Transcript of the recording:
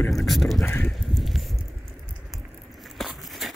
Экструдер.